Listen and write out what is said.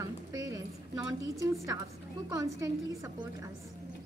Parents, non-teaching staffs who constantly support us.